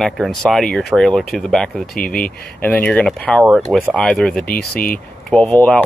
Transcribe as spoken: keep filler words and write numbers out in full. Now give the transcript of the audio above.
Connector inside of your trailer to the back of the T V, and then you're gonna power it with either the D C twelve volt